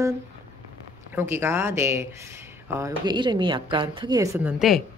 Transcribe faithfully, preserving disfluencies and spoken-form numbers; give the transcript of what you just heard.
여기가 네, 어, 여기 이름이 약간 특이했었는데.